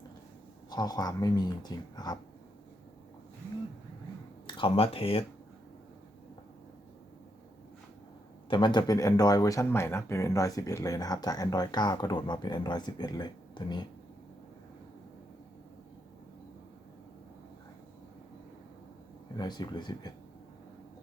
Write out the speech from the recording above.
ข้อความไม่มีจริงๆนะครับ คำว่า test แต่มันจะเป็น Android เวอร์ชันใหม่นะ เป็น Android 11 เลยนะครับ จาก Android 9 กระโดดมาเป็น Android 11 เลยตัวนี้ Android 10 หรือ 11